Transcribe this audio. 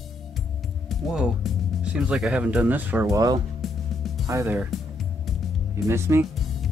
Whoa, seems like I haven't done this for a while. Hi there. You miss me?